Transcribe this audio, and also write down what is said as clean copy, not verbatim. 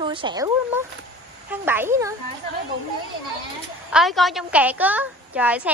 Xui xẻo lắm á. Tháng 7 nữa. Ơi coi trong kẹt á. Trời xe.